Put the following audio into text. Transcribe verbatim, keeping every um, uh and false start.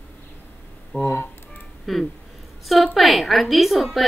हो. हम्म. सोपं आहे, अगदी सोपं.